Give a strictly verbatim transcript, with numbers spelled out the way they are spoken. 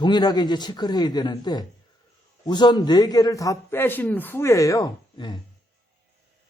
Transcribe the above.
동일하게 이제 체크를 해야 되는데 우선 네 개를 다 빼신 후에요. 예.